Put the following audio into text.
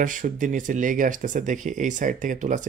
শুদ্ধি নিচে লেগে আসতেছে, দেখি এই সাইড থেকে তোলার।